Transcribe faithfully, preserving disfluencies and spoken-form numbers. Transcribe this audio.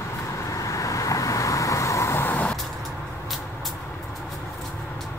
(no speech)